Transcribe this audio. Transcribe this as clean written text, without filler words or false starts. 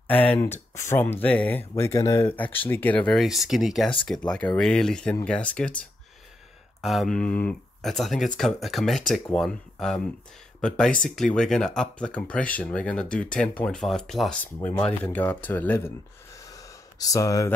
And from there, we're going to actually get a very skinny gasket, like a really thin gasket. I think it's a Cometic one. But basically, we're going to up the compression. We're going to do 10.5 plus. We might even go up to 11. So